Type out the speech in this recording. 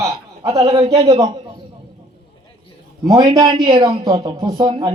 અત્યારે લગન ક્યાં ગયો તો? મોય દાંડીએ રમતો હતો, પૂછો ને.